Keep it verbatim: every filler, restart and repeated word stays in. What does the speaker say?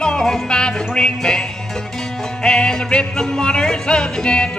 Laurels by the creek bed and the rippling waters of the gentle.